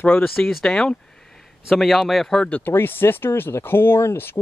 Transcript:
Throw the seeds down. Some of y'all may have heard the three sisters of the corn, the